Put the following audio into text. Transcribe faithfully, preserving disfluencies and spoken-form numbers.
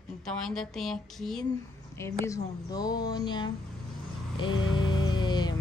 Então ainda tem aqui é, Miss Rondônia, é,